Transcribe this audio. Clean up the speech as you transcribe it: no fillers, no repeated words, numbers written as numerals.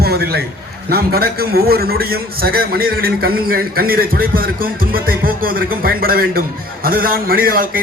போவதில்லை. நாம் கடக்கும் ஒவ்வொரு நொடியும் சக மனிதர்களின் கண்ணீரை துடைப்பதற்கும் துன்பத்தை போக்குவதற்கும் பயன்பட வேண்டும். அதுதான் மனித வாழ்க்கை.